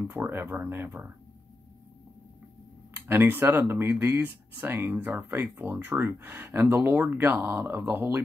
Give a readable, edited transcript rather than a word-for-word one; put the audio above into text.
Forever and ever. And he said unto me, These sayings are faithful and true. And the Lord God of the holy